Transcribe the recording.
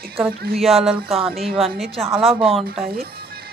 ఇక్కడ ఉయ్యాలలు కానీ ఇవన్నీ చాలా బాగుంటాయి.